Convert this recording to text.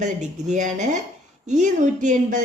ഡിഗ്രിയാണ്. ഈ 180.